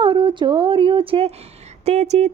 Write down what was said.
ચોર્યું છે. તે.